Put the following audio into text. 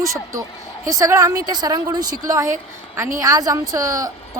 शकतो, हे सगळं आम्ही त्या सरांकडून शिकलो आहे आणि आज आमचं.